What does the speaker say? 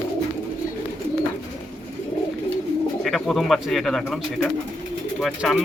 এটা প্রথম বাচ্চা যেটা দেখালাম সেটা। এবার 4।